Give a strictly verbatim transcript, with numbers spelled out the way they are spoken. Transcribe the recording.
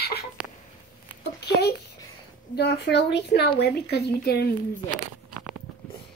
Okay. Your floaty's not wet because you didn't use it.